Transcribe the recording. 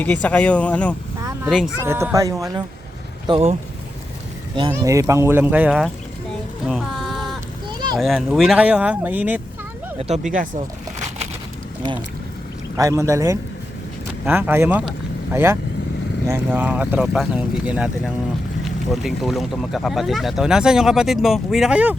Bigay sa kayo ano, Tama drinks. Ito pa yung ano. Ito oh. Yan, may pangulam kayo ha. Thank you Oh. po. Ayan, uwi na kayo ha, mainit. Ito bigas oh. Ayan. Kaya mo dalhin? Ha? Kaya mo? Kaya? Yan mga katropa, nang bigyan natin ng konting tulong to magkakapatid na to. Nasaan yung kapatid mo? Uwi na kayo.